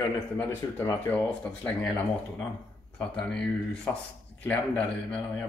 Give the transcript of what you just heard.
Gör den inte, men det slutar med att jag ofta får slänga hela matlådan. För att den är ju fastklämd där i med någon jävla.